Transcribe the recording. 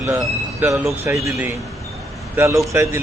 आपल्याला लोकशाही दिली, त्या लोकशाही दिली.